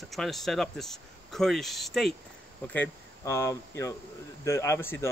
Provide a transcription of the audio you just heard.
Trying to set up this Kurdish state, okay? You know, obviously.